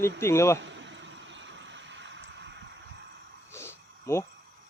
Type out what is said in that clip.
อีกติ่งเลยวะ หมู